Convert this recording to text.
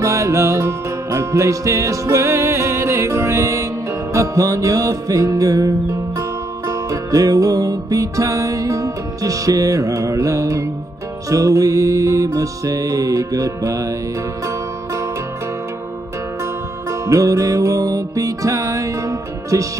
My love, I'll place this wedding ring upon your finger. There won't be time to share our love, so we must say goodbye. No, there won't be time to share.